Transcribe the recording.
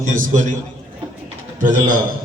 తీసుకొని ప్రజల.